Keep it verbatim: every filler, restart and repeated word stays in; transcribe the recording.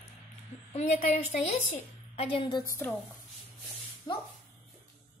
У меня, конечно, есть один Deathstroke, но.